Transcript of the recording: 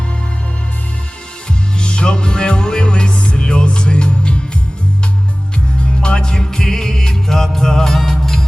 Щоб не лились сльози матінки і тата.